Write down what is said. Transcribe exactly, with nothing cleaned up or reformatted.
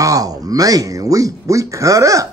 Oh man, we, we cut up.